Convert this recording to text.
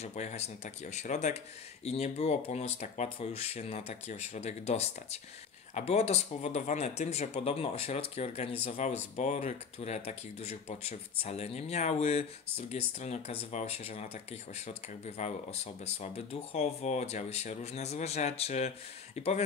Pojechać na taki ośrodek i nie było ponoć tak łatwo już się na taki ośrodek dostać. A było to spowodowane tym, że podobno ośrodki organizowały zbory, które takich dużych potrzeb wcale nie miały. Z drugiej strony okazywało się, że na takich ośrodkach bywały osoby słabe duchowo, działy się różne złe rzeczy. I powiem